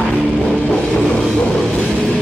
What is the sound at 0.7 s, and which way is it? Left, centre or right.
Music, centre.